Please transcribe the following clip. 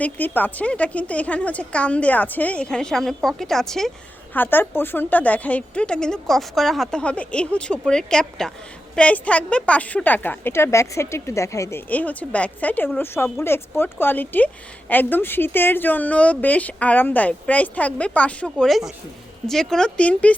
দেখতেই পাচ্ছেন, এটা কিন্তু এখানে হচ্ছে কান্দে আছে, এখানে সামনে পকেট আছে। হাতার পোষণটা দেখাই একটু, এটা কিন্তু কফ করা হাতা হবে। এই হচ্ছে উপরের ক্যাপটা, প্রাইস থাকবে 500 টাকা। এটার ব্যাক সাইডটা একটু দেখাই দেয়। এই হচ্ছে ব্যাক সাইড। এগুলো সবগুলো এক্সপোর্ট কোয়ালিটি, একদম শীতের জন্য বেশ আরামদায়ক। প্রাইস থাকবে 500 করে, যে কোনো 3 পিস।